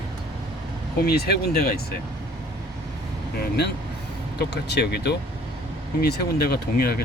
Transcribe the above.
홈이 세 군데가 있어요. 그러면 똑같이 여기도 홈이 세 군데가 동일하게.